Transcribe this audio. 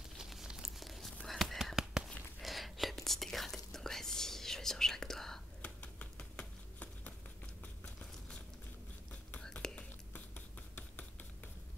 On va faire le petit dégradé. Donc vas-y, je vais sur chaque doigt. Ok.